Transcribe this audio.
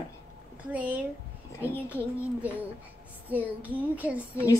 Play, and you can do still. You can see.